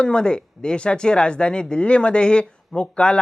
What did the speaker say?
मध्ये देशाची राजधानी दिल्लीमध्येही मोक्का.